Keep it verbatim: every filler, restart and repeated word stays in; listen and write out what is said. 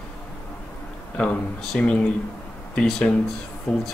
Um, seemingly decent full.